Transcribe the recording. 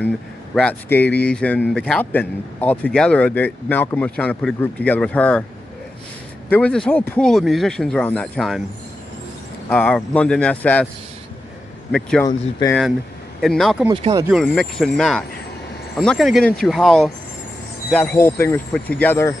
And Rat Scabies and the Captain all together. Malcolm was trying to put a group together with her. There was this whole pool of musicians around that time. London SS, Mick Jones' band, and Malcolm was kind of doing a mix and match. I'm not going to get into how that whole thing was put together.